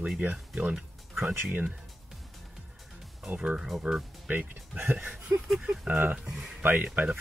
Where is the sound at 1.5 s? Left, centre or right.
Right.